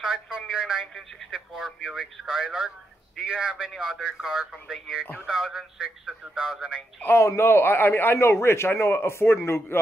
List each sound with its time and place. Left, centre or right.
0.0 s a sound: centre
0.5 s speech: centre
7.2 s a man's voice: left